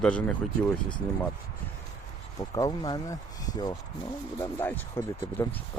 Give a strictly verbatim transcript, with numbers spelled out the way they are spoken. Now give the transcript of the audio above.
Навіть не хотілося знімати. Поки в мене все. Ну, будемо далі ходити, будемо шукати.